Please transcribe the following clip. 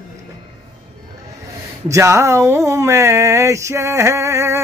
जाऊं मैं शहर।